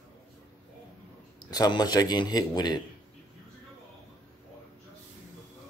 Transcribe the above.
That's how much I getting hit with it.